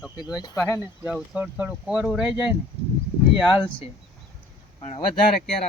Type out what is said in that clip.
તો કીધું અજપા હે ને, જો થોડું થોડું કોરું રહી જાય ને એ હાલશે, પણ વધારે કેરા.